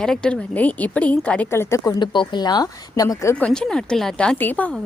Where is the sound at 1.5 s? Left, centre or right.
Left.